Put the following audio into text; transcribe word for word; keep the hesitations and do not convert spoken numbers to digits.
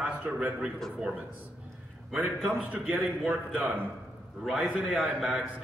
Faster rendering performance. When it comes to getting work done, Ryzen A I Max.